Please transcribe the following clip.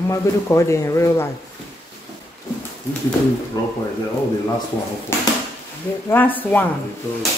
Mmagodo ka ọ dị in real life. These people proper, all the last one. The last one. Because